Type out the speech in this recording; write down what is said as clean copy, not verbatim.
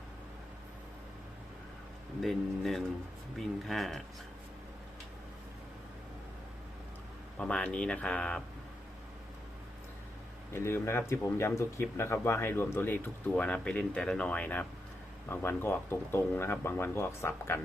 เด่น1วิ่ง5ประมาณนี้นะครับ อย่าลืมนะครับที่ผมย้ำทุกคลิปนะครับ ว่าให้รวมตัวเลขทุกตัวนะไปเล่นแต่ละนอยนะครับ บางวันก็ออกตรงๆนะครับ บางวันก็ออกสับกัน